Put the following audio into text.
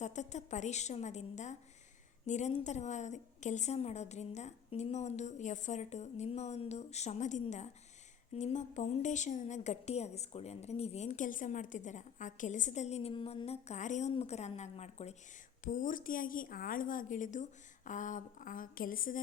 ಸತತ ಪರಿಶ್ರಮದಿಂದ ನಿರಂತರವಾಗಿ ಕೆಲಸ ಮಾಡೋದರಿಂದ, ನಿಮ್ಮ ಒಂದು ಎಫರ್ಟು, ನಿಮ್ಮ ಒಂದು ಶ್ರಮದಿಂದ ನಿಮ್ಮ ಪೌಂಡೇಶನನ್ನು ಗಟ್ಟಿಯಾಗಿಸ್ಕೊಳ್ಳಿ. ಅಂದರೆ ನೀವೇನು ಕೆಲಸ ಮಾಡ್ತಿದ್ದೀರ, ಆ ಕೆಲಸದಲ್ಲಿ ನಿಮ್ಮನ್ನು ಕಾರ್ಯೋನ್ಮುಖರನ್ನಾಗಿ ಮಾಡ್ಕೊಳ್ಳಿ. ಪೂರ್ತಿಯಾಗಿ ಆಳವಾಗಿಳಿದು ಆ ಆ ಕೆಲಸದಲ್ಲಿ.